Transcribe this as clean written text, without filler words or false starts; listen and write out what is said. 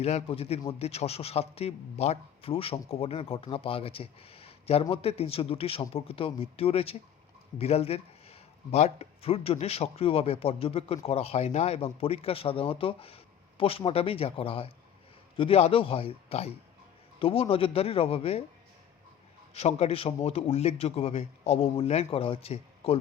বিড়াল প্রজাতির মধ্যে 607টি বার্ড ফ্লু সংক্রমণের ঘটনা পাওয়া গেছে, যার মধ্যে 302টি সম্পর্কিত মৃত্যুও রয়েছে। বিড়ালদের বার্ড ফ্লুর জন্য সক্রিয়ভাবে পর্যবেক্ষণ করা হয় না এবং পরীক্ষা সাধারণত পোস্টমর্টমেই যা করা হয়, যদি আদৌ হয় তাই। তবুও নজরদারির অভাবে সংখ্যাটি সম্ভবত উল্লেখযোগ্যভাবে অবমূল্যায়ন করা হচ্ছে।